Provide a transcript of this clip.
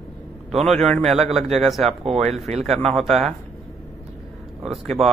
दोनों जॉइंट में अलग अलग जगह से आपको ऑयल फिल करना होता है और उसके बाद।